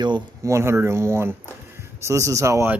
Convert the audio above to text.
101. So this is how I